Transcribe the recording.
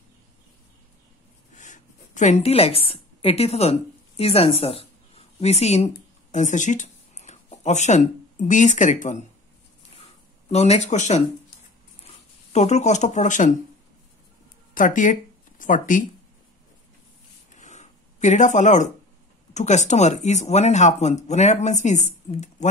20 lakhs 80,000 is the answer. We see in answer sheet. Option B is correct one. Now next question. Total cost of production 3840. Period of allowed to customer is 1.5 month. 1.5 months means 1.